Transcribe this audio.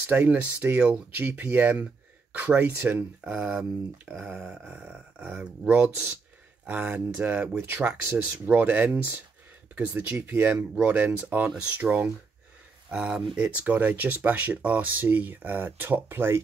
Stainless steel GPM Kraton rods, and with Traxxas rod ends, because the GPM rod ends aren't as strong. It's got a Just Bash It RC top plate.